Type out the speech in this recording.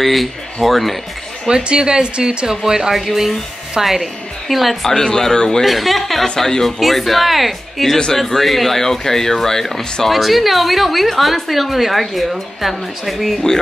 Hornick. What do you guys do to avoid arguing, fighting? He lets me I just let her win. That's how you avoid that. He's smart. You just agree, like, okay, you're right. I'm sorry. But you know, we honestly don't really argue that much. Like we